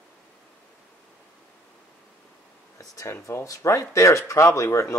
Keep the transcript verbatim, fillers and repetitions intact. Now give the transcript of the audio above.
That's ten volts. Right there is probably where it